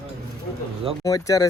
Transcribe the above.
હું અત્યારે.